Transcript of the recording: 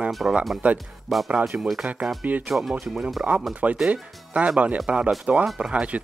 មប្រឡាក់បន្តិច។ បើប្រើជាមួយខេសការពារជាប់មកជាមួយនឹងប្រអប់មិនថ្វីទេ តែបើអ្នកប្រើដោយផ្ទាល់ប្រហែលជា